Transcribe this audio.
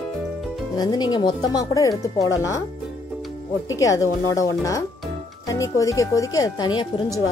இது வந்து நீங்கள் மொத்தமாக கூட எடுத்து போடலாம், ஒட்டிக்காது ஒன்றோட ஒன்றா. தண்ணி கொதிக்க கொதிக்க அது தனியாக பிரிஞ்சு.